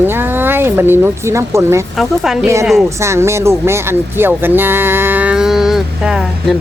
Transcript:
ง่ายบัดนี้หนูขี่น้ำกลนแม่ เอาคือฝันดี แม่ลูกสร้างแม่ลูกแม่อันเกี่ยวกันยาง จ้า นั่น